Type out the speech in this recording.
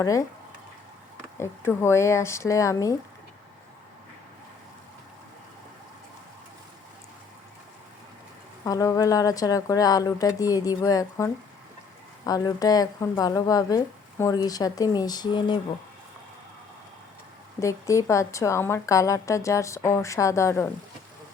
একটু হয়ে আসলে আমি ভালোভাবে লাড়াচাড়া করে আলুটা দিয়ে দিব। এখন আলুটা এখন ভালোভাবে মুরগির সাথে মিশিয়ে নেব। দেখতেই পাচ্ছ আমার কালারটা জাস্ট অসাধারণ।